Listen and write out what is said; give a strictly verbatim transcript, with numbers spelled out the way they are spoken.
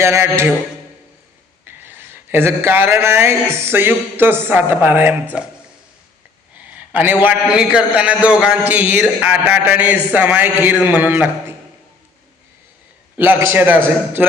ध्यानात ठेव. ह्याचं कारण आहे संयुक्त सातबारा आहे आमचा आणि वाटणी करताना दोघांची हिर आठ आठ आणि समायिक हिर म्हणून लागते. लक्षात असेल तुला.